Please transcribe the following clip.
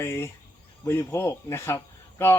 บริโภคนะครับ ก็